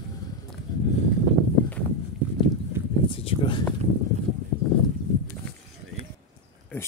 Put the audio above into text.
Věcička.